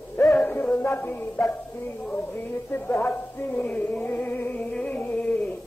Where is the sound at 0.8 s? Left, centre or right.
Left.